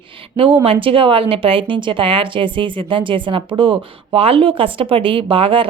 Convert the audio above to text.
నువ్వు మంచిగా వాళ్ళని ప్రయత్నించి తయారు చేసి సిద్ధం చేసినప్పుడు వాళ్ళు కష్టపడి బాగా.